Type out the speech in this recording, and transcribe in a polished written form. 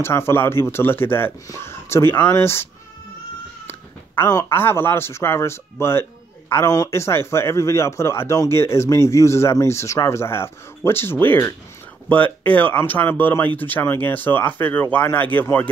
Time for a lot of people to look at that. To be honest, I have a lot of subscribers, but it's like for every video I put up, I don't get as many views as how many subscribers I have, which is weird. But you know, I'm trying to build up my YouTube channel again, so I figure why not give more.